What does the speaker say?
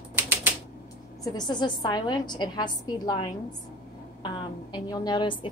So this is a Silent. It has Speedlines, and you'll notice